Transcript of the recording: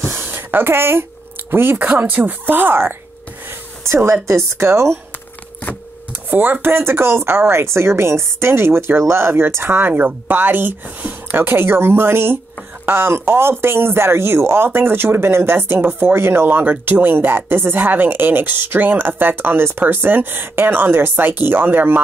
Okay? We've come too far to let this go. Four of Pentacles. All right. So you're being stingy with your love, your time, your body, okay, your money. All things that are you, all things that you would have been investing before, you're no longer doing that. This is having an extreme effect on this person and on their psyche, on their mind.